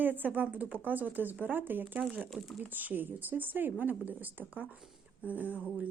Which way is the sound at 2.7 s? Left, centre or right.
Right.